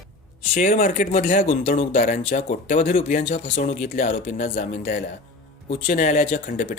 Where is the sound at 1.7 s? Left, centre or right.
Left.